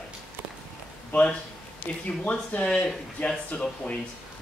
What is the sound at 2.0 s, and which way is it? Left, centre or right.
Speech, left.